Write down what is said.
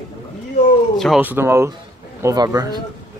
It's your host with the most, Wolf Burns.